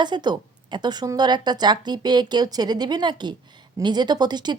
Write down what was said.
আছে তো? এত সুন্দর একটা চাকরি পেয়ে কেউ ছেড়ে দিবে নাকি? নিজে তো প্রতিষ্ঠিত।